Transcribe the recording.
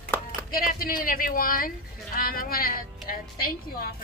Good afternoon, everyone. I want to thank you all for